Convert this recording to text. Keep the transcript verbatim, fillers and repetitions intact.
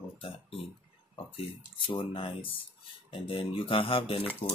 Water in. Okay, so nice. And then you can have the nipple.